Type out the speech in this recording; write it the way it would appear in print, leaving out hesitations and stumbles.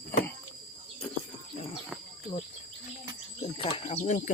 รถ ขึ้นค่ะ เอาเงิน